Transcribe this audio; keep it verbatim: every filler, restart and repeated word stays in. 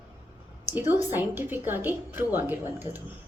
ಇದು ಸೈಂಟಿಫಿಕ್ ಆಗಿ ಪ್ರೂವ್ ಆಗಿರುವಂಥದ್ದು.